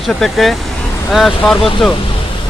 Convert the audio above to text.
থেকে সর্বোচ্চ।